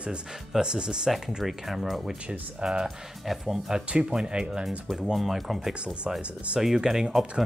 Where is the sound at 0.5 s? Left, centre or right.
Centre.